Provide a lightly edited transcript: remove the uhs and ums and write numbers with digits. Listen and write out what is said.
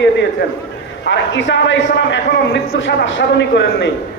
দিয়েছেন। আর ঈসা আলাইহিস সালাম এখনো মৃত্যুর স্বাদ আস্বাদনই করেননি।